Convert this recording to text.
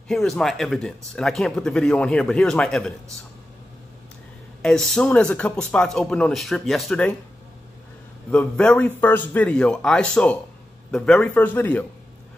Here is my evidence, and I can't put the video on here, but here's my evidence. As soon as a couple spots opened on the Strip yesterday, the very first video I saw, the very first video